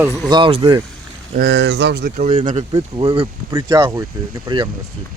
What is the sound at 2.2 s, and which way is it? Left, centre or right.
Speech, right.